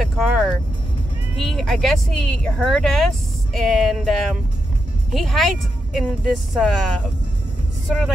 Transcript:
The car. I guess he heard us, and he hides in this sort of.